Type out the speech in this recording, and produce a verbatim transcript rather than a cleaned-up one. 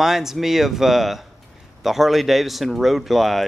Reminds me of uh, the Harley Davidson Road Glide.